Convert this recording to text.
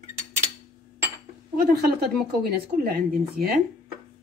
وغادي نخلط هاد المكونات كلها عندي مزيان.